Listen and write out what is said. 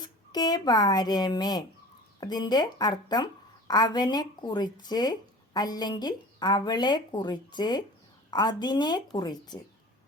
ഉസ്കെ Bare may, അതിന്റെ അർത്ഥം അവനെക്കുറിച്ച് അല്ലെങ്കിൽ അവളെക്കുറിച്ച്, അതിനെക്കുറിച്ച്.